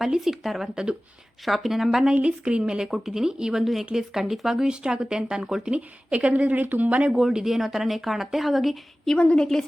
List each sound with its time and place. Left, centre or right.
0.0 s speech: centre
2.1 s speech: right
7.1 s speech: centre
9.1 s a woman's voice: left